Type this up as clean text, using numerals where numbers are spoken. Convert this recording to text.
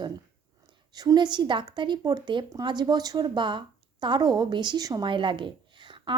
শুনেছি ডাক্তারি পড়তে 5 বছর বা তারও বেশি সময় লাগে।